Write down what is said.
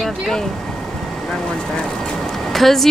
I want that. Cause